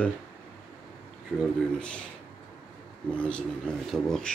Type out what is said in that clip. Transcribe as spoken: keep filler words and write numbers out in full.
Gördüyünüz mənzilin həyətə baxışı.